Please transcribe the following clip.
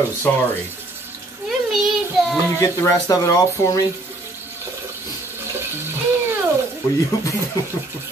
Sorry. You mean that? Will you get the rest of it off for me? Ew. Will you?